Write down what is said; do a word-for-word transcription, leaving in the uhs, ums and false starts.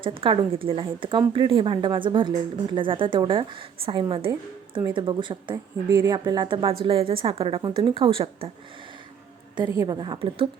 त्याच्यात काढून घेतलेलं आहे. तर कंप्लीट हे भांडं माझं भरले भरलं जातं तेवढ्या साईमध्ये. तुम्ही इथं बघू शकता, ही बेरी आपल्याला आता बाजूला याच्या साखर टाकून तुम्ही खाऊ शकता. तर हे बघा, आपलं तूप.